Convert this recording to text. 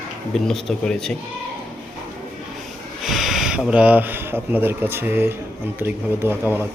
বিন্যস্ত করেছি। আমরা আপনাদের কাছে আন্তরিকভাবে দোয়া কামনা।